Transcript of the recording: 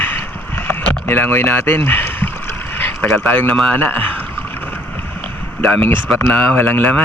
Nilangoy natin. Tagal tayong namana. Daming spot na walang laman.